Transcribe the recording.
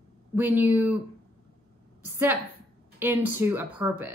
When you step into a purpose,